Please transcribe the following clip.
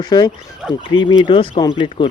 অবশ্যই কৃমি dose complete করতে।